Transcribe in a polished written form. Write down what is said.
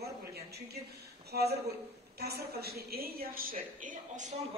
Bo'lgan, chunki hozir bu ta'sir qilishning eng yaxshi, eng oson.